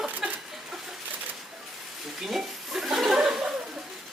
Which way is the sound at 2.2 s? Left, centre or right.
Centre.